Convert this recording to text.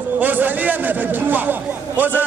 Ozali M23.